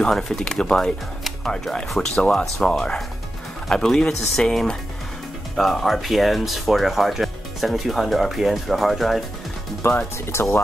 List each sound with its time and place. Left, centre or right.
0.0 s speech: centre
9.8 s speech: left